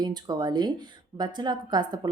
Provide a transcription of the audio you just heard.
వేయించుకోవాలి. బచ్చలాకు కాస్త.